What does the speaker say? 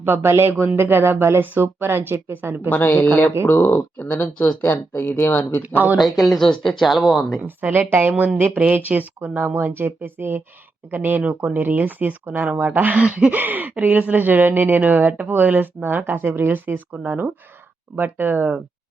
భలే ఉంది కదా, భలే సూపర్ అని చెప్పేసి మనం అనిపిస్తుంది కళ్ళకి. వెళ్ళేప్పుడు కింద నుంచి చూస్తే అంత ఇదేం అనిపించదు, కానీ పైకి వెళ్ళి చూస్తే చాలా బాగుంది. సరే టైం ఉంది ప్రే చేసుకున్నాము అని చెప్పేసి ఇంకా నేను కొన్ని రీల్స్ తీసుకున్నాను అనమాట. రీల్స్లో చూడండి నేను ఎట్ట పోజులు ఇస్తున్నాను. కాసేపు రీల్స్ తీసుకున్నాను. బట్.